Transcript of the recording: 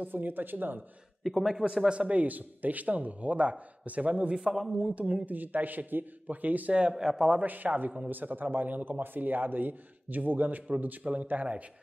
Funil está te dando. E como é que você vai saber isso? Testando, rodar. Você vai me ouvir falar muito, muito de teste aqui, porque isso é a palavra-chave quando você está trabalhando como afiliado aí, divulgando os produtos pela internet.